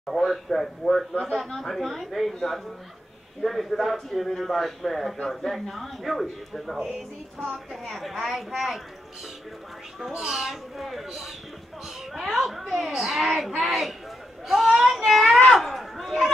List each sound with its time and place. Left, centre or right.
0.0 s speech: centre
3.4 s speech: centre
10.1 s speech: centre
12.1 s speech: centre